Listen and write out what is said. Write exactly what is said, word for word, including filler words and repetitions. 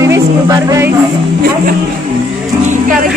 Ini bubar guys. Karena